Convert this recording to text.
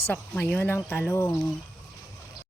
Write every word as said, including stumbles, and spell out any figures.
Sak ngayon ng talong.